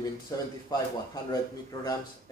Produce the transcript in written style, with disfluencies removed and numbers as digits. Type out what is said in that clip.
Giving 75, 100 micrograms.